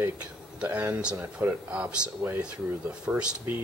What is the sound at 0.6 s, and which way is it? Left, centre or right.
Speech, right.